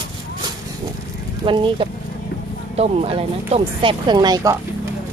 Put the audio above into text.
วันนี้กับ ต้มอะไรนะ ต้มแซ่บเครื่องในก็